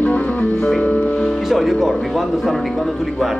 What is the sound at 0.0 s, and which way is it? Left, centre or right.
Music, left.